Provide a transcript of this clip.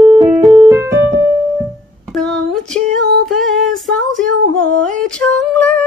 Nắng chiều về sao diêu gọi trắng.